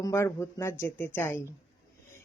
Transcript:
প্রথমবার ভূতনাথ যেতে চাই।